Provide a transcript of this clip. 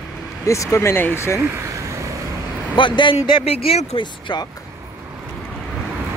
Discrimination. But then Debbie Gilchrist struck.